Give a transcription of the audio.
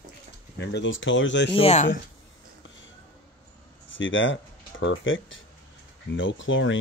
Remember those colors I showed you? See that? Perfect. No chlorine.